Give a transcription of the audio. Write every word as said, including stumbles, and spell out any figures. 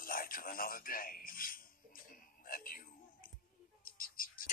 Light of another day. Adieu.